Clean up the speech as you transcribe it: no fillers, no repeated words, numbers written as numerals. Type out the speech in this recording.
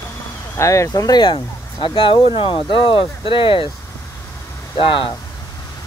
A ver, sonrían. Acá, 1, 2, 3. Ya.